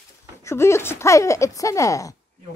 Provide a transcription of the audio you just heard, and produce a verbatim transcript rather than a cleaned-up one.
Şu büyük çıtayı etsene.